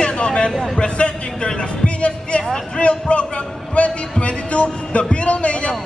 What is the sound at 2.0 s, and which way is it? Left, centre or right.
Music, left.